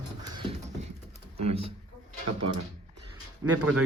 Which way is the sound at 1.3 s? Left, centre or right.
Right.